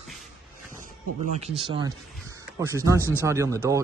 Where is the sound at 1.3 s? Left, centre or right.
Centre.